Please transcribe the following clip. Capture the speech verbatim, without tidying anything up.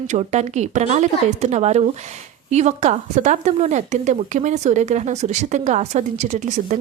చూడటానికి ప్రణాళిక వేస్తున్న వారు ఈ ఒక్క శతాబ్దంలోని అత్యంత ముఖ్యమైన సూర్యగ్రహణం సురక్షితంగా ఆస్వాదించేటట్లు సిద్ధంగా.